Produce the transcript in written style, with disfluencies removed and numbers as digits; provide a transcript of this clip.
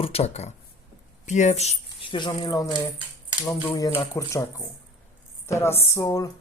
Kurczaka. Pieprz świeżo mielony ląduje na kurczaku. Teraz sól.